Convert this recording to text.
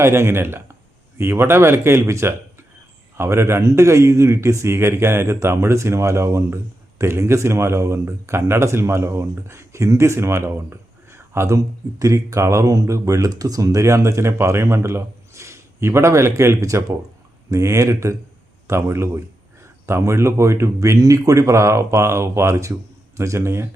കാര്യം അങ്ങനെയല്ല. ഇവിടെ വിലക്കേൽപ്പിച്ചാൽ അവരെ രണ്ട് കൈ കിട്ടി സ്വീകരിക്കാനായിട്ട് Tamil cinema ലോകമുണ്ട്, Telugu cinema ലോകമുണ്ട്, Kannada cinema ലോകമുണ്ട്, Hindi cinema ലോകമുണ്ട്. അതും ഇത്തിരി കളറുമുണ്ട്, വെളുത്ത് സുന്ദരിയാണെന്ന് വെച്ചിട്ടുണ്ടെങ്കിൽ പറയും വേണ്ടല്ലോ. ഇവിടെ വിലക്കേൽപ്പിച്ചപ്പോൾ നേരിട്ട് തമിഴിൽ പോയി. തമിഴിൽ പോയിട്ട് വെന്നിക്കൊടി പാറിച്ചു എന്ന് വെച്ചിട്ടുണ്ടെങ്കിൽ.